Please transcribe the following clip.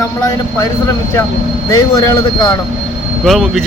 നമ്മളതിന് പരിശ്രമിച്ച ദൈവം ഒരാളത് കാണും. ഇപ്പോൾ.